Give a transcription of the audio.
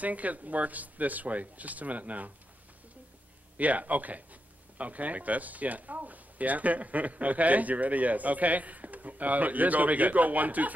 Think it works this way. Just a minute now. Yeah, okay. Okay. Like this? Yeah. Yeah. Okay. You ready? Yes. Okay. This will be good. You go 1, 2, 3.